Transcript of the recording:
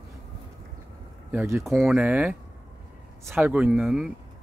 여기 공원에 살고 있는